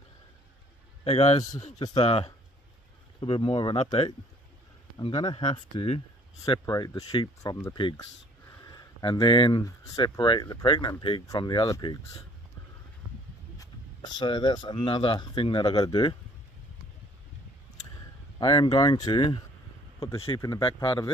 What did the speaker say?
Hey guys, just a little bit more of an update. I'm gonna have to separate the sheep from the pigs and then separate the pregnant pig from the other pigs. So that's another thing that I gotta do. I am going to put the sheep in the back part of